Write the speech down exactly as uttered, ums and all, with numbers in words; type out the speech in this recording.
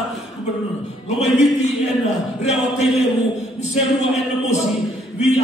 Lomai Viti and Rewa Tailevu, Serua and Mosi. We